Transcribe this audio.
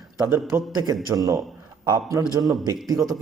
তাদের প্রত্যেকের জন্য আপনার জন্য ব্যক্তিগত।